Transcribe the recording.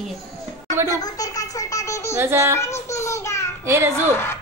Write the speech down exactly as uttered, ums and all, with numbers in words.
बेटू रजा, ए रजू।